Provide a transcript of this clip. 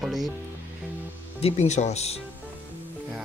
Chocolate dipping sauce.